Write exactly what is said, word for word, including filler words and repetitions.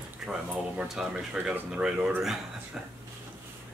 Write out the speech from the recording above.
Try them all one more time, make sure I got them in the right order.